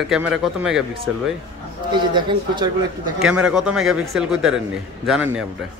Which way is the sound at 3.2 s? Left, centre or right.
Centre.